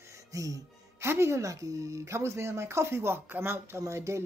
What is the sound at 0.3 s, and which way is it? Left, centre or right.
Speech, right.